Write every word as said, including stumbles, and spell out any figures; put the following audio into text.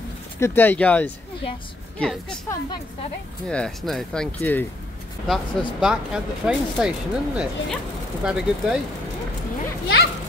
Good day, guys. Yes. Yeah, it was good fun. Thanks, Daddy. Yes, no, thank you. That's us back at the train station, isn't it? Yeah. We've had a good day. Yeah. Yeah.